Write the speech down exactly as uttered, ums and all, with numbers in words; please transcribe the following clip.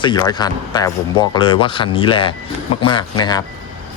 สี่ร้อย คัน แต่ผมบอกเลยว่าคันนี้ rare มาก ๆ นะครับ